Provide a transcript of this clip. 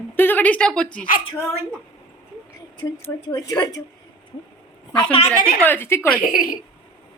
তুই তোকে ডিস্টার্ব করছিস। না, শুনবি না, ঠিক করেছিস, ঠিক করেছিস।